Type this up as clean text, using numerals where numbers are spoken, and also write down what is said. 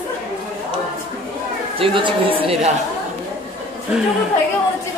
지금도 찍고 있습니다. 저쪽을 배경으로 찍어.